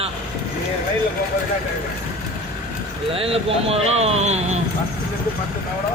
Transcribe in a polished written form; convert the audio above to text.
நீங்கள் லைனில் போகும்போது என்ன டைம்? லைனில் போகும்போதெல்லாம் 10லேருந்து 10 கூட.